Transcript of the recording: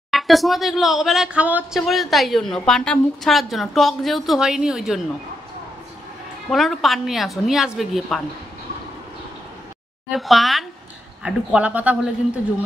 একটা সময় তো এগুলো অবেলায় খাওয়া হচ্ছে বলে তাই জন্য পানটা মুখ ছাড়ার জন্য, টক যেহেতু হয়নি ওই জন্য বললাম একটু পান নিয়ে আসো, নিয়ে আসবে গিয়ে পান। পান আর একটু কলা পাতা হলে কিন্তু জমে।